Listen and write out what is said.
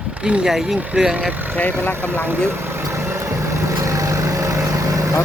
ยิ่งใหญ่ยิ่งเปลืองครับ ใช้พละกำลังเยอะ เรา